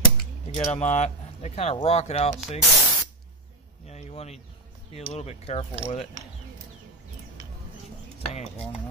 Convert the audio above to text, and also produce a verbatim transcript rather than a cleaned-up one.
to get them out. They kind of rock it out, so you gotta, you know, you want to be a little bit careful with it. Thing ain't long enough.